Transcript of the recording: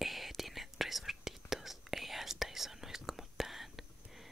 Tiene resortitos. Hasta eso no es como tan.